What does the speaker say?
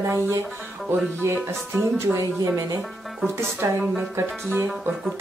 बनाई है और ये आस्तीन जो है ये मैंने कुर्ती स्टाइल में कट की है और कुर्ती।